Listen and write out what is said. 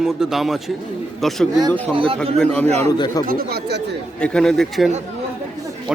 মধ্যে দাম আছে। দর্শকবৃন্দ সঙ্গে থাকবেন, আমি আরও দেখাবো। এখানে দেখছেন।